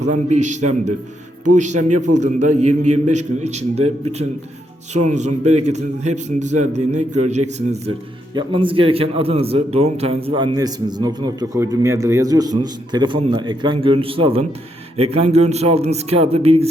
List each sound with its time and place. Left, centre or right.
0.0 s a man's voice: right